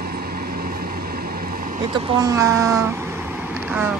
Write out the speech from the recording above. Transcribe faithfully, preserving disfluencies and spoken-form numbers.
Ito pong uh, uh,